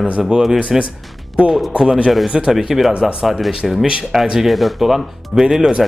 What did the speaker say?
Bulabilirsiniz. Bu kullanıcı arayüzü tabii ki biraz daha sadeleştirilmiş. LG G4'te olan belirli özellikleri.